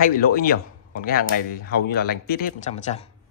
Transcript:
Hay bị lỗi nhiều. Còn cái hàng này thì hầu như là lành tít hết 100%.